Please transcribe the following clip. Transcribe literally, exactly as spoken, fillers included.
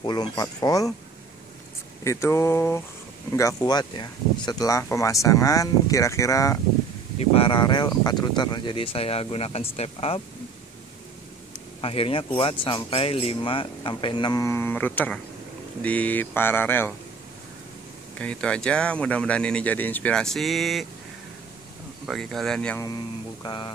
puluh empat volt itu nggak kuat ya. Setelah pemasangan kira-kira di paralel empat router, jadi saya gunakan step up, akhirnya kuat sampai lima sampai enam router di paralel. Oke, itu aja, mudah-mudahan ini jadi inspirasi bagi kalian yang buka.